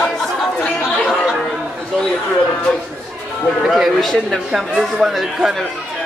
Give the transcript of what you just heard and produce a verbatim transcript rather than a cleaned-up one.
There's only a few other places where there Okay, we shouldn't have come. This is one of the kind of.